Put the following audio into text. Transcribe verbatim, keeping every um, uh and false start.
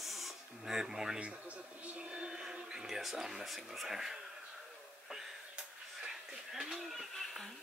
Mid-morning. I guess I'm messing with her.